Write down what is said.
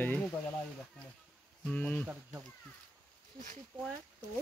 Aí. Lindo, olha lá ele, com uma cara de jabuti. Esse cipó é torto.